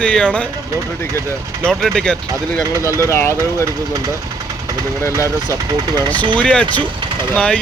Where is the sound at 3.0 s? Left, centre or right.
Left.